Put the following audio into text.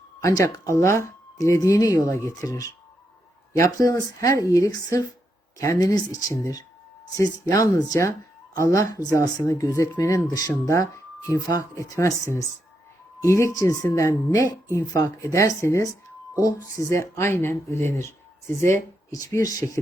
Ancak Allah dilediğini yola getirir. Yaptığınız her iyilik sırf kendiniz içindir. Siz yalnızca Allah rızasını gözetmenin dışında infak etmezsiniz. İyilik cinsinden ne infak ederseniz o size aynen ödenir. Size hiçbir şekilde